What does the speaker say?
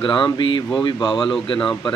ग्राम भी वो भी बाबा लोग के नाम पर।